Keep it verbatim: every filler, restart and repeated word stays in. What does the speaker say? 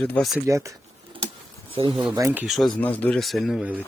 Вже два сидять. Цей голубенький щось з нас дуже сильно вилетів.